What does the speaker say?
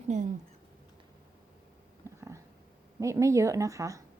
นึง นะคะ ไม่เยอะนะคะ